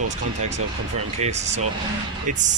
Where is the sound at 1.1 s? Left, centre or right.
Centre.